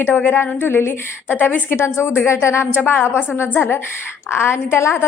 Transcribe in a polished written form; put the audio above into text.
वगैरे आणून ठेवलेली, तर त्या बिस्किटांचं उद्घाटन आमच्या बाळापासूनच झालं आणि त्याला हातात.